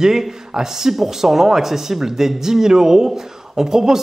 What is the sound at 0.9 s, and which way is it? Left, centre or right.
Speech, centre.